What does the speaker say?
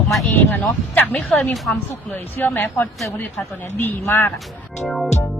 มาเองอะเนาะจากไม่เคยมีความสุขเลยเชื่อไหมพอเจอผลิตภัณฑ์ตัวเนี้ยดีมากอะ